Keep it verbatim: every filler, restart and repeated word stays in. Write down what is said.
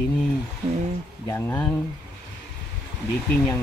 Ini Hmm. jangan bikin yang.